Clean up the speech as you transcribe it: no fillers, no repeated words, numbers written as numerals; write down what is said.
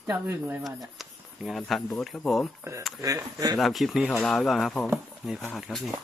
เจ้าอึ่งอะไรมาเนี่ย งานพันโบ๊ทครับผม สำหรับคลิปนี้ขอลาไปก่อนครับผมไม่พลาดครับนี่